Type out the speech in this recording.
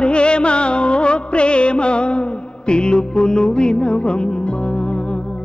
ప్రేమ ఓ ప్రేమ పిలుపును వినవమ్మా.